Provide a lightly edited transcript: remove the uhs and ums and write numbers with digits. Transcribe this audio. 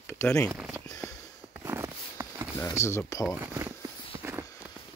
But that ain't... Nah, this is a pot.